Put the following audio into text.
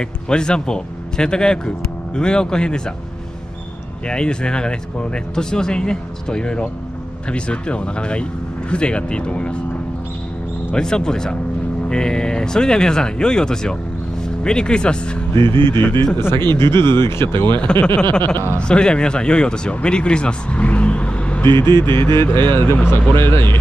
和地散歩世田谷区梅ヶ丘編でした。いや、いいですね。なんかね、このね、年の瀬にね、ちょっといろいろ旅するっていうのもなかなかいい、風情があっていいと思います。和地散歩でした。それでは皆さん、良いお年を。メリークリスマス。でででで、先にドゥドゥドゥドゥ来ちゃった、ごめん。それでは皆さん、良いお年を。メリークリスマス。でででで、いや、でもさ、これ何？